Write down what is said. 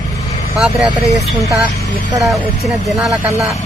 పాదయాత్ర చేసుకుంటా ఇక్కడ వచ్చిన జనాల కల్లా.